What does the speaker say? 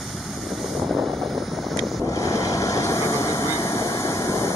Have a good week.